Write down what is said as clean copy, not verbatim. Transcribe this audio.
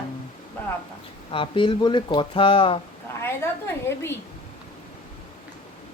বাবা, আপেল বলে কথা। কায়দা তো হেভি।